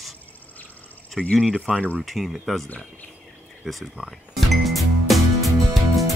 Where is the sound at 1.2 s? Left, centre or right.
Centre.